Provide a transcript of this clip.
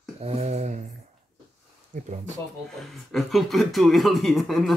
E pronto. A culpa é tua, Eliana.